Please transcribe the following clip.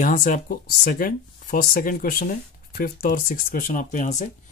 यहाँ से आपको first second question है, फिफ्थ और सिक्स्थ क्वेश्चन आपको यहाँ से।